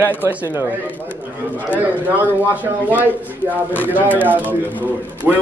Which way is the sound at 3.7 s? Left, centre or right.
Left.